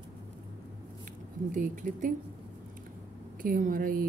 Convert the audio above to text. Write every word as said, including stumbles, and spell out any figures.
हम देख लेते हैं कि हमारा ये।